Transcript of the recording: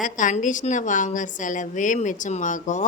Conditioner வாங்குற செலவே மிச்சமாகும்.